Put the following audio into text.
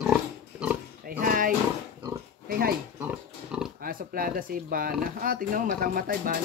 Hey, hi. Hey, hi. Ah, suplada si Ivana. Ah, tingnan mo, matang-matay, Ivana.